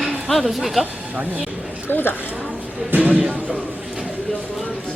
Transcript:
하나 더 시킬까? 아니야. 또 자. 아니야.